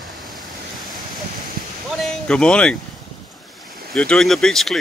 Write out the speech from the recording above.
Morning. Good morning. You're doing the beach clean.